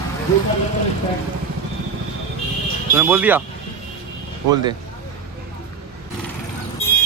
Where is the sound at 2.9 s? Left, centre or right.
Centre.